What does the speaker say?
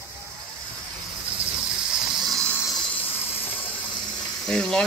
Hey,